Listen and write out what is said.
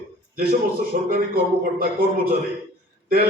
যে সমস্ত সরকারি কর্মকর্তা কর্মচারী তেল।